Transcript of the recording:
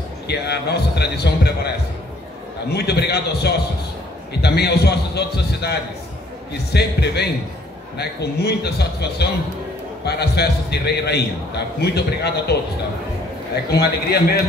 Que a nossa tradição prevalece. Tá? Muito obrigado aos sócios e também aos sócios de outras cidades, que sempre vêm, né, com muita satisfação para as festas de Rei e Rainha. Tá? Muito obrigado a todos. Tá? É com alegria mesmo.